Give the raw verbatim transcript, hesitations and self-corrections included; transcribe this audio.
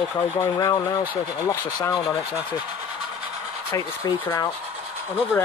Going round now, so I lost the sound on it, so I had to take the speaker out. Another.